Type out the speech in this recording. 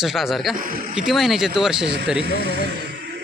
60,000 का? किती महिन्याचे आहेत, वर्षाचे तरी?